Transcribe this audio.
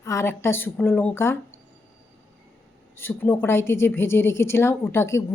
আর একটা শুকনো লঙ্কা শুকনো কড়াইতে যে ভেজে রেখেছিলাম ওটাকে।